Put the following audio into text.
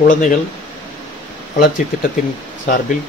குழந்தைகள் வளர்ச்சி திட்டத்தின் சார்பில்.